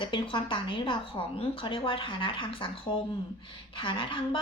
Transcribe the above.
จะเป็นความต่างในเรื่องราวของเขาเรียกว่าฐานะทางสังคม ฐานะทางบ้าน